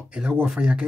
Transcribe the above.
El agua falla.